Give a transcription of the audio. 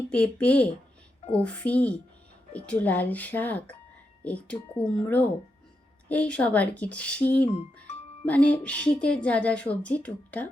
পেঁপে, কফি, একটু লাল শাক, একটু কুমড়ো, এই সব আর কি, শিম, মানে শীতের যা যা সবজি টুকটাক।